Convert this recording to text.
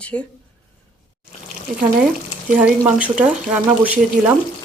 এখানে তেহারির মাংসটা রান্না বসিয়ে দিলাম।